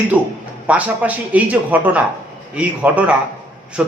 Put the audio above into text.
কিন্তু পাশাপাশি এই যে ঘটনা, এই ঘটনা।